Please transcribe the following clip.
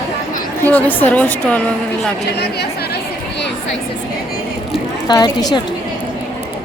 हे बघा, सर्व स्टॉल वगैरे लागलेले आहेत. काय T shirt.